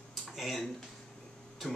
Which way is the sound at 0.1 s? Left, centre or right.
Centre.